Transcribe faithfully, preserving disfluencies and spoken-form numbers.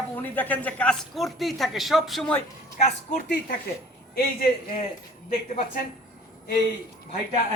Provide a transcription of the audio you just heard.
উনি দেখেন যে কাজ করতেই থাকে, সব সময় কাজ করতেই থাকে। এই যে এ, দেখতে পাচ্ছেন এই ভাইটা।